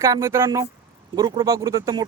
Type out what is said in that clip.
काय मित्रांनो, गुरुकृपा गुरुदत्त.